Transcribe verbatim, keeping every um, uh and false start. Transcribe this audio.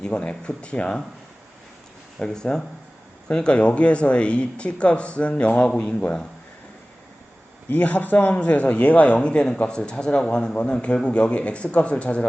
이건 에프티야. 알겠어요? 그러니까 여기에서의 이 t 값은 영하고 이인 거야. 이 합성함수에서 얘가 영이 되는 값을 찾으라고 하는 거는 결국 여기 x 값을 찾으라고.